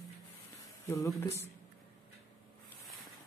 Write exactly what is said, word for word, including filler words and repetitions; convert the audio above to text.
You look this.